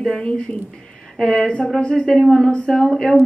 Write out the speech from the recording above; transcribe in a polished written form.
Enfim. Só pra vocês terem uma noção, eu